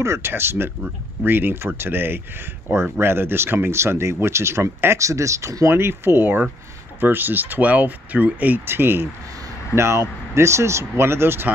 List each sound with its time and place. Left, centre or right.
0.0 s speech: right
5.7 s speech: right
8.6 s speech: right